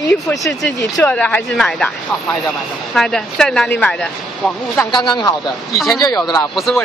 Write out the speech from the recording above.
衣服是自己做的还是买的？啊，买的，买的，买的，在哪里买的？网络上刚刚好的，以前就有的啦，不是为。